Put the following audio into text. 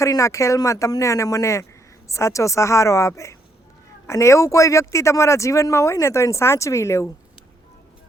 આખરીના ખેલમાં તમને અને મને સાચો સહારો આપે. અને એવું કોઈ વ્યક્તિ તમારા જીવનમાં હોય ને તો એને સાચવી લેવું.